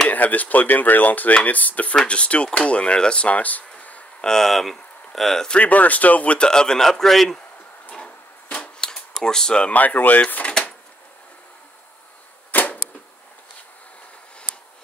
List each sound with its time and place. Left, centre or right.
0.1 s speech: left
4.2 s speech: centre
4.5 s speech: centre
5.6 s speech: left
6.4 s a man's voice: centre
7.9 s a sound: left
9.2 s a man's voice: centre
9.8 s speech: left
12.4 s arrow: left